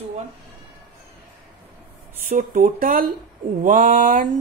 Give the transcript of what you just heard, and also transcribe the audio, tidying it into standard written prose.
1. So total 1.